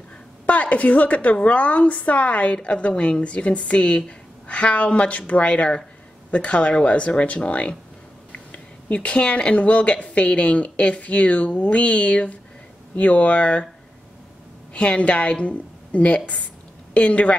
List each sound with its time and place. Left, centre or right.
0.5 s speech: left
14.7 s a woman's voice: left